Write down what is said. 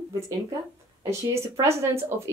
with Imke, and she is the president of